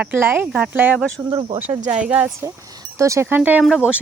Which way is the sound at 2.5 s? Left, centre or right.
Right.